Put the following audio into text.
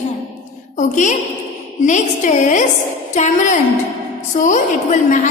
हैं। Okay, next is tamarind. So it will match.